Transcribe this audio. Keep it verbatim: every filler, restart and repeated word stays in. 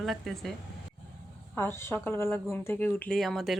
লাগতেছে। আর সকালবেলা ঘুম থেকে উঠলেই আমাদের।